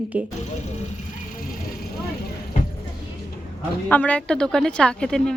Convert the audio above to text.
আমরা একটা দোকানে চা খেতে নেমে।